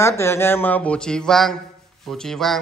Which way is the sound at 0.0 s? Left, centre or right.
Centre.